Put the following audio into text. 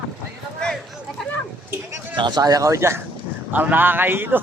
Sasaya ko dyan. Ang nakakahilo.